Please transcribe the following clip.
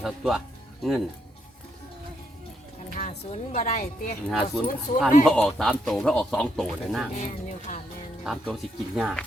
ครับตัวเงิน กัน50บ่ได้เตี้ย 50 พันบ่ออกสามโตแล้วออกสองโตนะนะ แม่นอยู่ค่ะแม่นอยู่ สามโตสิกินยาก